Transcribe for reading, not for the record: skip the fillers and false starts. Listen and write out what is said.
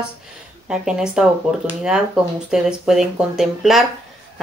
Ya que en esta oportunidad, como ustedes pueden contemplar,